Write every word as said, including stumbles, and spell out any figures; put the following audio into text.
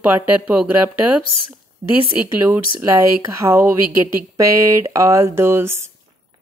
Partner program terms. This includes like how we getting paid, all those.